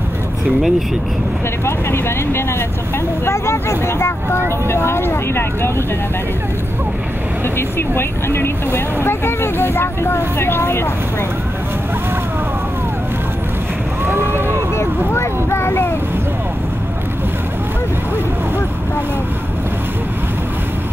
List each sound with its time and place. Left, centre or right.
0.6 s speech: centre
1.9 s speech: left
7.5 s speech: left
14.0 s boat: right
14.8 s vehicle: left